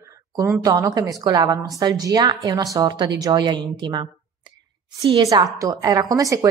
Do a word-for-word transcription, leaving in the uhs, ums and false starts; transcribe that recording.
con un tono che mescolava nostalgia e una sorta di gioia intima. Sì, esatto, era come se quel